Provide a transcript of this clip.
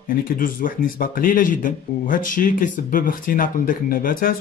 يعني كيدوز واحد النسبة قليله جدا، وهذا الشيء كيسبب اختناق لذاك النباتات.